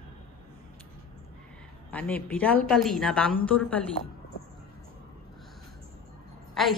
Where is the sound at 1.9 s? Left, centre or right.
Centre.